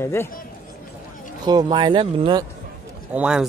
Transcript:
Xo'p, mayli, buni olmaymiz.